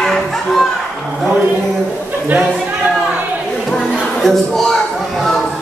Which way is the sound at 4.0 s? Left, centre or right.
Centre.